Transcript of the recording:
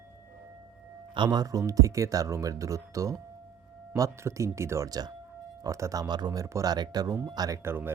আমার রুম থেকে তার রুমের দূরত্ব মাত্র 3টি দরজা, অর্থাৎ আমার রুমের পর আরেকটা রুম, আরেকটা রুমের।